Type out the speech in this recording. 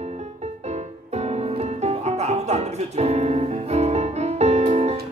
아까 아무도 안 들으셨죠?